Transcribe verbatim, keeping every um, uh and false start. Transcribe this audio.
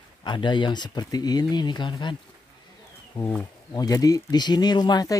Ada yang seperti ini nih kawan-kawan. Oh, oh jadi di sini rumah teh.